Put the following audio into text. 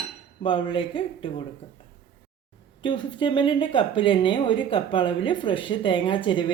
ബൗളിലേക്ക് ഇട്ട് കൊടുക്കുക. 250 ml കപ്പിൽ തന്നെ ഒരു കപ്പ് അളവിൽ ഫ്രഷ് തേങ്ങാ ചിരവ്.